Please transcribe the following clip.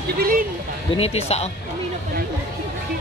Jubilin! Guniti sa oh.